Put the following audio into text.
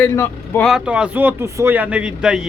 Сильно багато азоту соя не віддає.